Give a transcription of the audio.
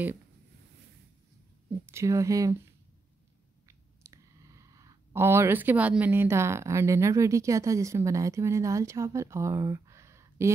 जो है। और उसके बाद मैंने डिनर रेडी किया था, जिसमें बनाए थे मैंने दाल चावल और। ये।